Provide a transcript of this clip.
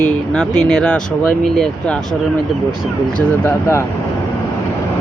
নাতিনেরা সবাই মিলে একটা আসরের মধ্যে বসছে, বলছে যে দাদা।